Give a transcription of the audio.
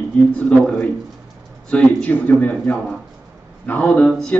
影音，是不是都可以？所以 GIF 就没人要啦。然后呢，现